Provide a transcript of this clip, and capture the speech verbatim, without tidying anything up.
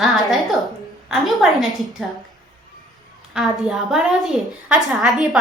তাই তো, আমিও পারি না ঠিকঠাক। আ দিয়ে আবার আ দিয়ে, আচ্ছা আ দিয়ে।